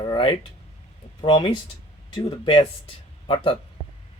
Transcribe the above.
Right promised to the best, অর্থাৎ।